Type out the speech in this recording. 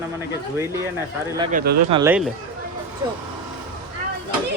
મને કે જોઈ લઈએ ને સારી લાગે તો જોશના લઈ લે. જો.